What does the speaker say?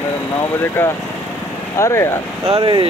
मेरा 9 बजे का। अरे यार, अरे।